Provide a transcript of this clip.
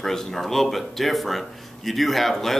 Prison are a little bit different. You do have